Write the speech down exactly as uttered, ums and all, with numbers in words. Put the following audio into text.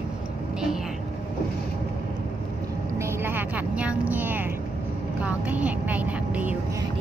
Nè, này là hạt hạnh nhân nha. Còn cái hạt này là hạt điều nha.